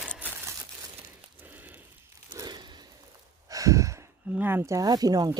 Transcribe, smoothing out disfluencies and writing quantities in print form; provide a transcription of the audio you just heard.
งามจ้าพี่น้อง